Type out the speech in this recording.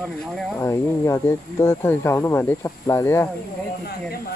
Yeej yog tias tuaj thawj zaug no mas deb tshaj plaws li.